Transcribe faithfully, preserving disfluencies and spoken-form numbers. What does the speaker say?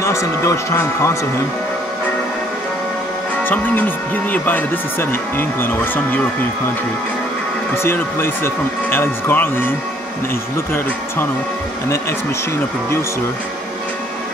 Knocks on the door to try and console him. Something gives me a vibe that this is set in England or some European country. You see other places from Alex Garland, and then you look at the tunnel, and then Ex Machina producer.